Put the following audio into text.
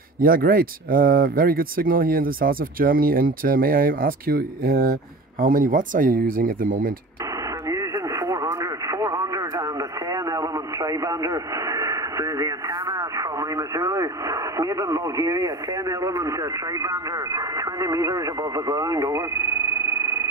Yeah, great. Very good signal here in the south of Germany. And may I ask you, how many watts are you using at the moment? I'm using 400 and a 10-element tribander. The antenna is from Lima Zulu, made in Bulgaria, 10-element tribander, 20 meters above the ground, over.